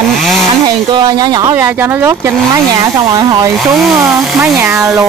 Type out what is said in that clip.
Anh Hiền cưa nhỏ nhỏ ra cho nó rớt trên mái nhà, xong rồi hồi xuống mái nhà lùa.